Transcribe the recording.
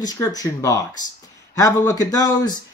Description box. Have a look at those.